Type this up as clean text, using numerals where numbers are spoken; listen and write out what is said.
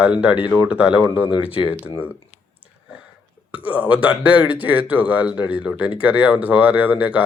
കാലിന്റെ അടിയിലോട്ട് തല കൊണ്ടുവന്ന് ഇടിച്ച് കയറ്റുന്നത്. അവൻ തന്നെ ഇടിച്ച് കയറ്റുമോ കാലിന്റെ അടിയിലോട്ട്? എനിക്കറിയാം, അവന്റെ സ്വഭാവം അറിയാതെ തന്നെ.